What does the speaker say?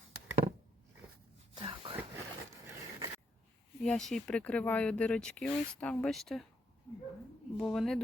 Так. Я ще й прикриваю дирочки ось так, бачите, бо вони